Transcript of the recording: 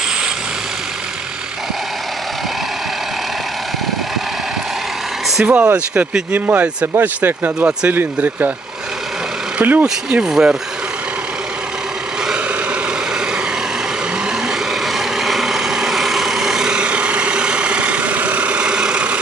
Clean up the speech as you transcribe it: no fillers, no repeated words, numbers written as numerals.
Сівалочка піднімається, бачите, як на два циліндрика. Плюх і вверх.